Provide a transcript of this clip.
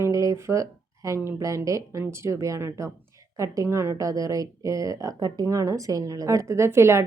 Leaf ഹാങ്ങിങ് plant 5 രൂപയാണ് കേട്ടോ. കട്ടിംഗ് ആണ് കേട്ടോ അത്. റേറ്റ് കട്ടിംഗ് ആണ് സെയിലിനുള്ളത്. അടുത്തത്.